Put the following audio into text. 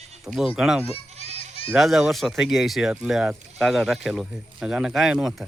તો બહુ ઘણા ઝાઝા વર્ષો થઈ ગયા છે એટલે આ કાગળ રાખેલો છે, આને કાંઈ ન થાય.